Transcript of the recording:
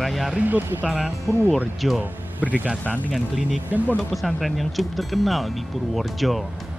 Raya Ring Road Utara, Purworejo, berdekatan dengan klinik dan pondok pesantren yang cukup terkenal di Purworejo.